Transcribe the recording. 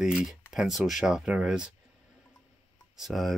The pencil sharpener is. So